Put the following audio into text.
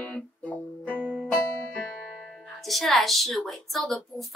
好，接下来是尾奏的部分。